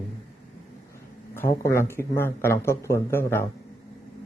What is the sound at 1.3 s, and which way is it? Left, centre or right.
Speech, centre.